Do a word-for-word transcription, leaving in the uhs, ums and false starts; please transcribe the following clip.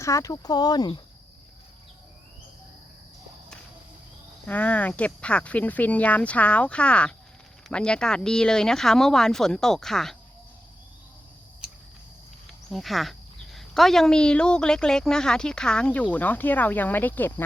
คะทุกคน อ่าเก็บผักฟินๆยามเช้าค่ะ บรรยากาศดีเลยนะคะ เมื่อวานฝนตกค่ะ นี่ค่ะ ก็ยังมีลูกเล็กๆนะคะ ที่ค้างอยู่เนาะที่เรายังไม่ได้เก็บนะ